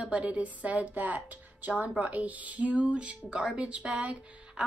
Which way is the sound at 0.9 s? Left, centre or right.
Right.